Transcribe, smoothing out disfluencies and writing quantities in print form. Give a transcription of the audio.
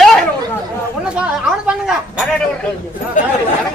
அவனை பண்ணுங்க.